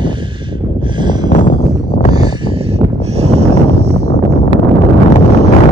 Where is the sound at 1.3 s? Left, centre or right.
Left.